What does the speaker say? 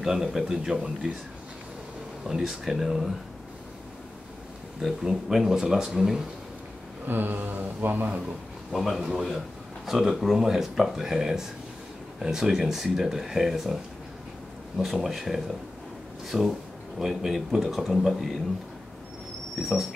Done a better job on this canal. The groom, when was the last grooming? 1 month ago. 1 month ago, yeah. So the groomer has plucked the hairs, and so you can see that the hairs are not so much hairs. So when you put the cotton bud in, it's not.